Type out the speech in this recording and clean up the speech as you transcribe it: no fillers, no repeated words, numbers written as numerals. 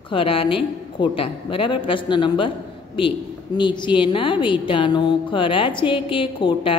ખરા ને ખોટા, બરાબર? પ્રશ્ન નંબર 2, નીચેના વિધાનો ખરા છે કે ખોટા?